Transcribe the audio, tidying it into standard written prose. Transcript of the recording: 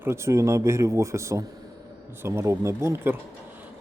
Працюю на обігрів офісу. Саморобний бункер.